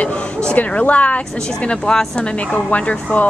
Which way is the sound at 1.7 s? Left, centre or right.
Centre.